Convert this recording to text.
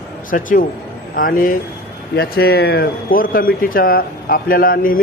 सचिव आणि याचे कोर कमिटीच्या आपल्याला नेहमी.